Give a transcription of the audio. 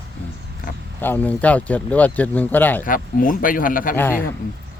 ครับ 9197หรือว่า71ก็ได้ ครับหมุนไปอยู่หันละครับ อ่า พี่ครับ